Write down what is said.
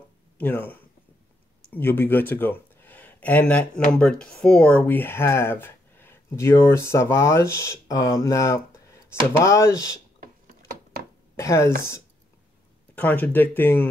You know, you'll be good to go. And at number 4, we have Dior Sauvage. Now, Sauvage has contradicting